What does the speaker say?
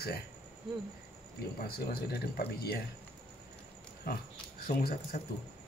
Eh. 5 pangsa maksud dia ada 4 biji eh. Ha, semua satu-satu.